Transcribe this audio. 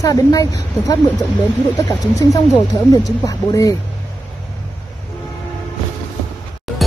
Đến nay, thường phát nguyện rộng lớn cứu độ tất cả chúng sinh xong rồi, thời ông liền chứng quả Bồ Đề.